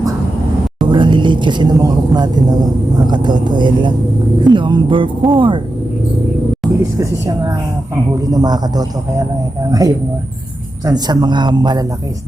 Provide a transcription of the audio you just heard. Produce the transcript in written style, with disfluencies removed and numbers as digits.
Sobrang liliit kasi ng mga hook natin na mga katoto. Ayan lang. Number 4. Bilis kasi siyang panghuli ng mga katoto. Kaya lang ika nga yung sa mga malalaki.